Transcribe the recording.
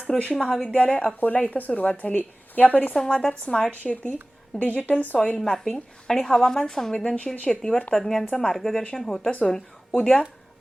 कृषी महाविद्यालय अकोला इथं सुरुवात झाली. या परिसंवादात स्मार्ट शेती, digital soil mapping आणि हवामान संवेदनशील शेतीवर तज्ज्ञांचं मार्गदर्शन होत असून उद्या.